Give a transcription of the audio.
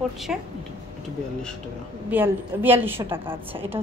পড়ছে? এটা 4200 টাকা। 4200 টাকা। আচ্ছা, এটা।